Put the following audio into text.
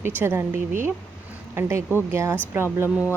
అనిపించదండి ఇది. అంటే ఎక్కువ గ్యాస్ ప్రాబ్లము.